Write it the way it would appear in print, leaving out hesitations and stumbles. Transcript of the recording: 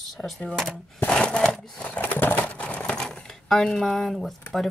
Has their own legs. Iron Man with butterfly.